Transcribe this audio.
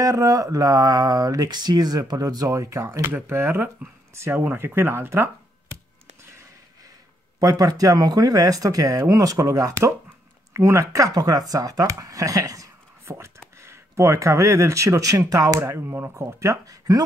La Lexis Paleozoica in 2x, sia una che quell'altra. Poi partiamo con il resto, che è uno squalo gatto, una capa corazzata, forte. Poi Cavaliere del Cielo Centaura in monocopia, il